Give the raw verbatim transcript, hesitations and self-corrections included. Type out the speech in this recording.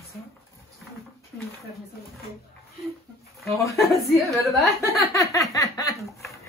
Oh, sí, es verdad.